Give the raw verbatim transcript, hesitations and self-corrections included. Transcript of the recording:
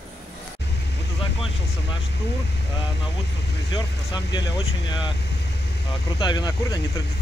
Вот и закончился наш тур э, на Woodford Reserve. На самом деле очень э, крутая винокурня, нетрадиционная.